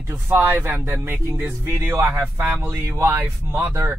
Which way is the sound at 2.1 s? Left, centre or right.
Right.